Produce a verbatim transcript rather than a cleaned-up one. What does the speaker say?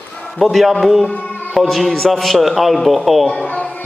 Bo diabłu chodzi zawsze albo o